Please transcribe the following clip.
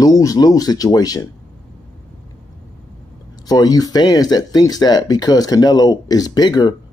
Lose-lose situation. For you fans that thinks that because Canelo is bigger,